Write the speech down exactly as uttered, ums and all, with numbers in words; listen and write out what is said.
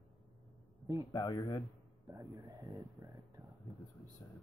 I think Bow your head. Bow your head, ragtop. I think that's what he said.